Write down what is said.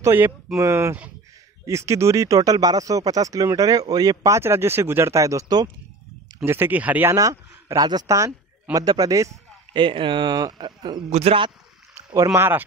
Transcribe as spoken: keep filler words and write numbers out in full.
तो ये इसकी दूरी टोटल बारह सौ पचास किलोमीटर है और ये पांच राज्यों से गुजरता है दोस्तों, जैसे कि हरियाणा, राजस्थान, मध्य प्रदेश, गुजरात और महाराष्ट्र।